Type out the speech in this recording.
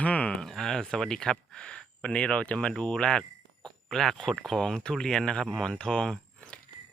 สวัสดีครับ วันนี้เราจะมาดูรากขดของทุเรียนนะครับ หมอนทอง